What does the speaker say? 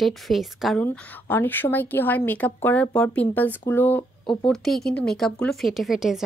Face, কারণ অনেক সময় কি হয়, মেকআপ করার পর পিম্পলসগুলো ওপর থেকে কিন্তু মেকআপগুলো ফেটে ফেটে যায়।